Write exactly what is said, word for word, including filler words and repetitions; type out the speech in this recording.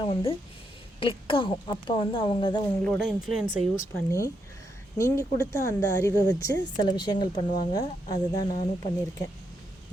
வந்து கிளிக் ஆகும். அப்போ வந்து அவங்க தான் உங்களோட இன்ஃப்ளூயன்ஸை யூஸ் பண்ணி நீங்கள் கொடுத்த அந்த அறிவை வச்சு சில விஷயங்கள் பண்ணுவாங்க. அதுதான் நானும் பண்ணியிருக்கேன்.